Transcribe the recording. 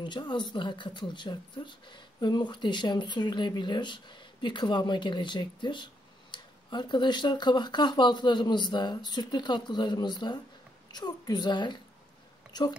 Az daha katılacaktır ve muhteşem sürülebilir bir kıvama gelecektir. Arkadaşlar, kahvaltılarımızda, sütlü tatlılarımızda çok güzel, çok